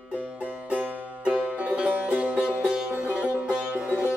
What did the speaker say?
(no speech)